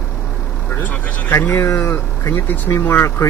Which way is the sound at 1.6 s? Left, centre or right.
Left.